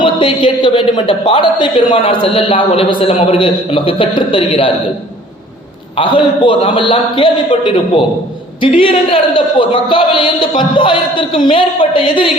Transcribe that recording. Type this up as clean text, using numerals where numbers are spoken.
சமூகத்தை கேட்க வேண்டும் என்ற பாடத்தை பெருமானார் ஸல்லல்லாஹு அலைஹி வஸல்லம் அவர்கள் நமக்கு கற்றுத் தருகிறார்கள். அகழ் போர் நாம் எல்லாம் கேள்விப்பட்டிருப்போம். திடீரென்று நடந்த போர். மக்காவிலே இருந்து 10,000த்திற்கும் மேற்பட்ட எதிரிகள்.